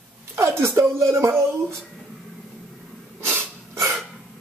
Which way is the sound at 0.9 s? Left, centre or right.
Right.